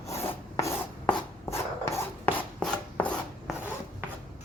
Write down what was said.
(no speech)